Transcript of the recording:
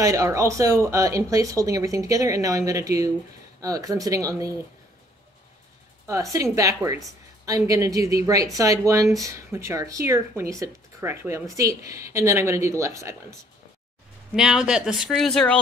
Are also in place, holding everything together, and now I'm going to do, because I'm sitting on the, sitting backwards, I'm going to do the right side ones, which are here when you sit the correct way on the seat, and then I'm going to do the left side ones. Now that the screws are all